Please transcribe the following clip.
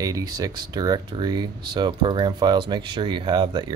86 directory. So program files, make sure you have that your